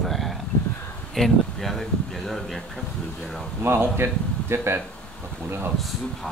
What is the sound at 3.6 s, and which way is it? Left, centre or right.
Speech, right.